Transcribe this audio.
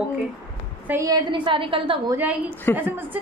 Okay. सही है, इतनी सारी कल तक हो जाएगी। ऐसे मुझसे।